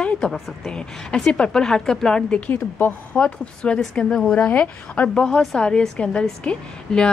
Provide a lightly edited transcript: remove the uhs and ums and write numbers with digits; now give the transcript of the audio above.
चाहे तो आप रख सकते हैं। ऐसे पर्पल हार्ट का प्लांट देखिए तो बहुत खूबसूरत इसके अंदर हो रहा है और बहुत सारे इसके अंदर इसके।